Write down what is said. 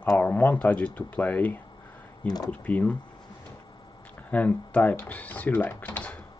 Our Montaji to play input pin and type select.